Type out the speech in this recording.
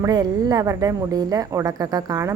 നമ്മുടെ എല്ലാവരുടെയും മുടിയിൽ ഉടക്കൊക്കെ കാണും.